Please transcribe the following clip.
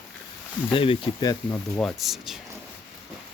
9,5 на 20.